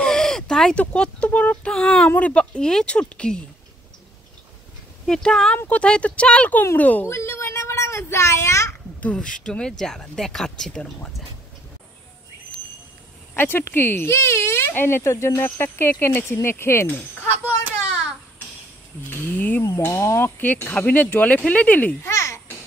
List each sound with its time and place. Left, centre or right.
0.0 s speech: centre
2.0 s speech: centre
5.0 s speech: centre
7.1 s a sound: left
9.0 s speech: centre
13.3 s speech: left
19.0 s speech: left
19.8 s speech: left
22.0 s babbling: left